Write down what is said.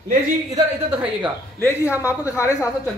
ले जी, इधर इधर दिखाइएगा। ले जी, हम आपको दिखा रहे हैं साथ साथ।